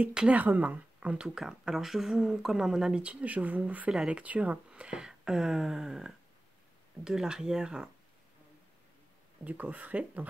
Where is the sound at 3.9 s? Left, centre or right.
Centre.